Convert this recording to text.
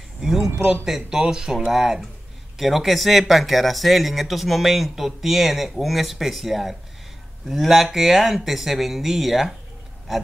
Y un protector solar. Quiero que sepan que Araceli en estos momentos tiene un especial. La que antes se vendía a